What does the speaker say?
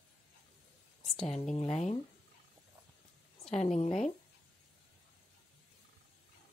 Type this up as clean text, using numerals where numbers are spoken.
Standing line, standing line.